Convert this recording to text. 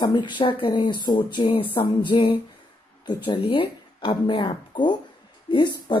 समीक्षा करें, सोचें, समझें। तो चलिए अब मैं आपको इस पद।